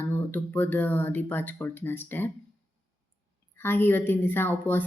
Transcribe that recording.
ನಾನು ತುಪ್ಪದ ದೀಪ ಹಚ್ಕೊಳ್ತೀನಿ ಅಷ್ಟೇ. ಹಾಗೆ ಇವತ್ತಿನ ದಿವಸ ಉಪವಾಸ.